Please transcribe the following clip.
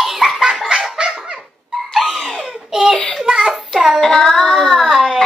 It's not salon.